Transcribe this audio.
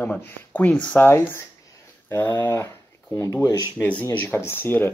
Queen size, com duas mesinhas de cabeceira.